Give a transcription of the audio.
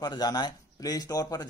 पर जाना है। प्ले स्टोर पर।